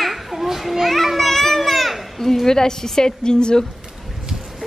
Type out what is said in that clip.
Il veut la sucette d'Inzo.